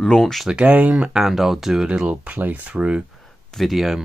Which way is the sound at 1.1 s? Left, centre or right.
Centre.